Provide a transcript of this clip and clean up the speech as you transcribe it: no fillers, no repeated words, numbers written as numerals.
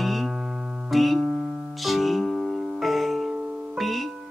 D, D, G, A, B.